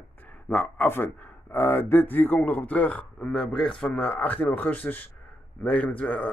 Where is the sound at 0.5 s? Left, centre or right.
Left; by 4.0 s centre.